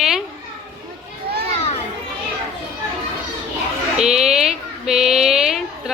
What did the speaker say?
1, 2, 3.